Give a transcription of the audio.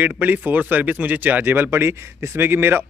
पड़ी, 4 सर्विस मुझे चार्जेबल पड़ी, जिसमें कि मेरा।